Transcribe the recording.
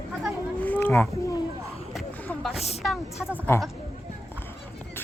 어. 그럼 막 식당 찾아서 갈까?